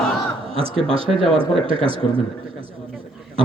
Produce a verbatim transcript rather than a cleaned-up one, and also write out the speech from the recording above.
আজকে বাসায় যাওয়ার পর একটা কাজ করবেন।